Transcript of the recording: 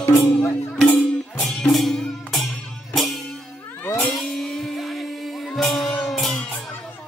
Bhailo.